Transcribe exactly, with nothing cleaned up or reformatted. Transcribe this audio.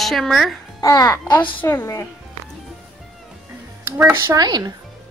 Shimmer. Uh, a shimmer. Where's Shine?